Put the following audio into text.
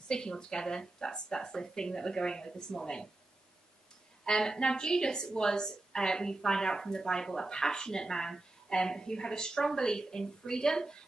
Sticking all together, that's the thing that we're going with this morning. Now, Judas was, we find out from the Bible, a passionate man who had a strong belief in freedom.